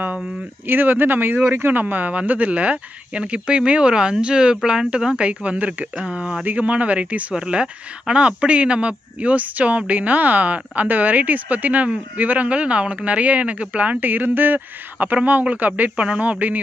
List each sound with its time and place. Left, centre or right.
0.7 s speech: right; by 6.4 s centre
6.4 s speech: right